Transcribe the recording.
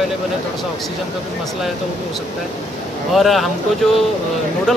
Available है, थोड़ा सा ऑक्सीजन का कुछ मसला है तो वो भी हो सकता है। और हमको जो नोडल।